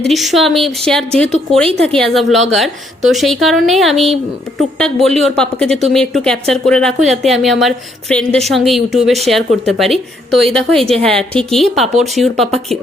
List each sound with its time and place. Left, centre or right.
0.1 s a woman's voice: centre
10.8 s a woman's voice: right
11.2 s a woman's voice: centre